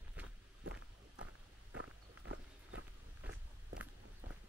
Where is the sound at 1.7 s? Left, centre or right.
Right.